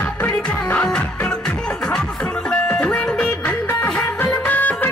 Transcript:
पड़ जा। तू एंडी बंदा है बलमा।